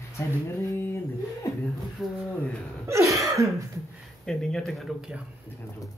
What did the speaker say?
Saya dengerin dengan apa ya? Endingnya dengan rukyah. Dengan rukyah.